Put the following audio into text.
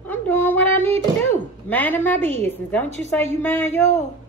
I'm doing what I need to do. Minding my business. Don't you say you mind yours?